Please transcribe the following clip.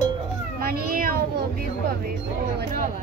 Ma nije ovo bikovi, ovo je.